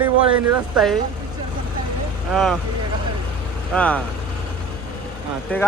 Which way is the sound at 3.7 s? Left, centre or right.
Centre.